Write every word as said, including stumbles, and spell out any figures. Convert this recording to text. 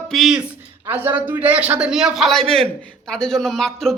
Piece. আর যারা দুইটা একসাথে নিয়ে ফালাইবেন তাদের জন্য মাত্র।